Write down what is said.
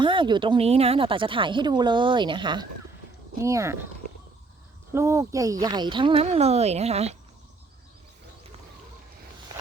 มากอยู่ตรงนี้นะเราแต่จะถ่ายให้ดูเลยนะคะ เนี่ย ลูกใหญ่ ๆ ทั้งนั้นเลยนะคะ